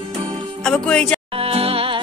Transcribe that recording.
अब कोही।